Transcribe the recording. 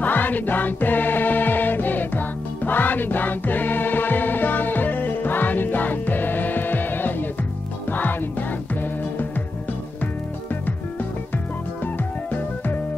ማን እንዳንተ ጌታ፣ ማን እንዳንተ፣ ማን እንዳንተ ኢየሱስ፣ ማን እንዳንተ።